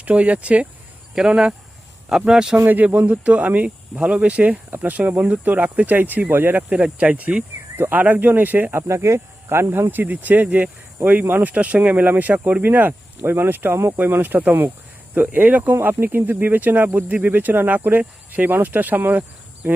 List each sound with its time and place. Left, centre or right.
0.0 s speech: right
2.6 s speech: right
3.1 s speech: right
6.7 s speech: right
8.7 s speech: right
9.9 s speech: right
15.7 s speech: right
16.0 s speech: right